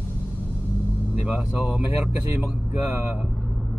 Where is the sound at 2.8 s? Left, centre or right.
Centre.